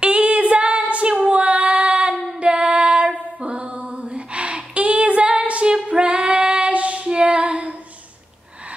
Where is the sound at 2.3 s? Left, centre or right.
Right.